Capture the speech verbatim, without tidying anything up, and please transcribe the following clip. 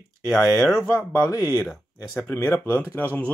É a erva baleeira. Essa é a primeira planta que nós vamos